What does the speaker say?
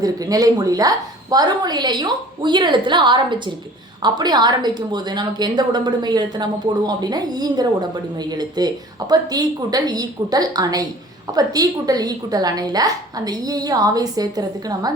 இருக்கு நிலைமொழியில, வருமொழியிலையும் உயிரெழுத்துல ஆரம்பிச்சிருக்கு. அப்படி ஆரம்பிக்கும் போது நமக்கு எந்த உடம்படுமை எழுத்து நம்ம போடுவோம் அப்படின்னா ஈங்கிற உடம்படுமை எழுத்து. அப்போ தீ கூட்டல் ஈ கூட்டல் அணை. அப்போ தீ கூட்டல் ஈ கூட்டல் அணையில அந்த ஈயையும் ஆவை சேர்த்துறதுக்கு நம்ம